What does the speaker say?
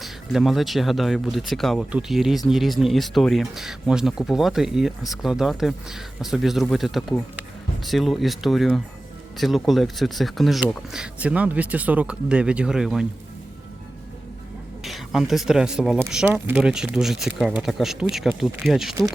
Для малечі, я гадаю, буде цікаво. Тут є різні історії. Можна купувати і складати, собі зробити таку цілу історію, цілу колекцію цих книжок. Ціна 249 гривень. Антистресова лапша, до речі, дуже цікава така штучка. Тут 5 штук.